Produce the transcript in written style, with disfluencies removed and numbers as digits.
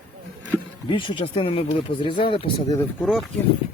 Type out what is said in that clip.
Більшу частину ми були позрізали, посадили в коробки.